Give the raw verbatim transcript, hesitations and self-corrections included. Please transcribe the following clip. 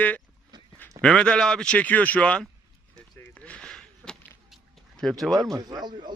Mehmet Ali abi çekiyor şu an. Kepçe var mı?